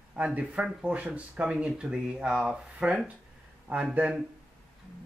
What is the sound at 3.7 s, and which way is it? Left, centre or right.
Speech, right.